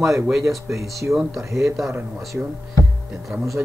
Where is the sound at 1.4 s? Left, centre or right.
Right.